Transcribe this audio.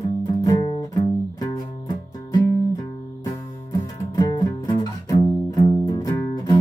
(no speech)